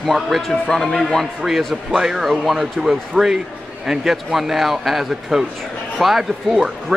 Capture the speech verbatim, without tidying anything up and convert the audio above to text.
Mark Rich in front of me, won three as a player, oh one, oh two, oh three, and gets one now as a coach. Five to four. Great.